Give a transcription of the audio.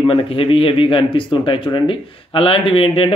మనకి హెవీగా అనిపిస్తుంటాయి చూడండి. అలాంటివి ఏంటంటే.